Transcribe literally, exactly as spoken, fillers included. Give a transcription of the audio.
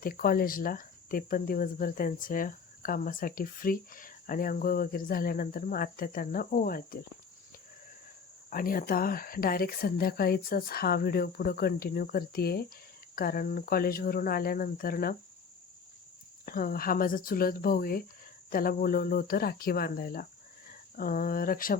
ते कॉलेजला, ते पण दिवसभर त्यांच्या कामासाठी फ्री आणि आंघोळ वगैरे झाल्यानंतर मग आत्या त्यांना ओवाळतील. आणि आता डायरेक्ट संध्याकाळीचंच हा व्हिडिओ पुढं कंटिन्यू करते आहे, कारण कॉलेजवरून आल्यानंतर ना हा माझा चुलत भाऊ आहे, त्याला बोलवलं होतं राखी बांधायला. रक्षा.